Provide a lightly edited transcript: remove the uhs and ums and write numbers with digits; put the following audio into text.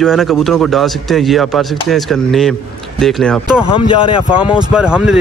जो है ना कबूतरों को डाल सकते हैं। ये आप पढ़ सकते हैं, इसका नेम देख लें आप। तो हम जा रहे हैं फार्म हाउस पर, हमने।